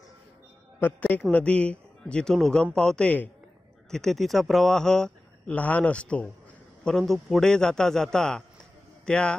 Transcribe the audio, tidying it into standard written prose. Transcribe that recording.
प्रत्येक नदी जिथून उगम पावते तिथे तिचा प्रवाह लहान असतो, परंतु पुढे जाता जाता त्या.